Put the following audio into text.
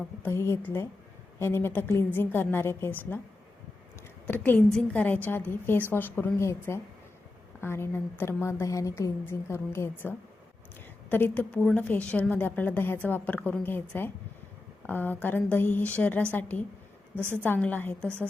दही घेतलं आहे, याने मी आता क्लिन्झिंग करणार आहे फेसला. तर क्लिन्झिंग करायच्या आधी फेस वॉश करून घ्यायचं आहे आणि नंतर मग दह्याने क्लिन्झिंग करून घ्यायचं. तर इथे पूर्ण फेशियलमध्ये आपल्याला दह्याचा वापर करून घ्यायचा आहे, कारण दही हे शरीरासाठी जसं चांगलं आहे तसंच.